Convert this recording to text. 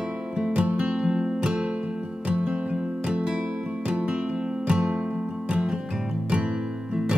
(no speech)